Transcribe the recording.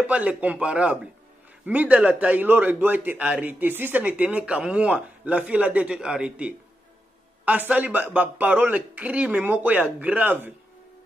Pas le comparable. Mida la Taylor, elle doit être arrêtée. Si ça ne tenait qu'à moi, la fille là doit être arrêtée. Asali ba parole crime moko ya grave.